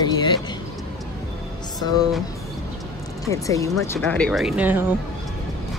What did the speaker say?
Yet, so can't tell you much about it right now.